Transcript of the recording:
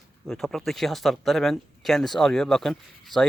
Topraktaki hastalıkları hemen kendisi alıyor. Bakın zayıf.